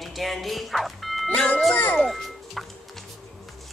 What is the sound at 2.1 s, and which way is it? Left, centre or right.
Music, centre.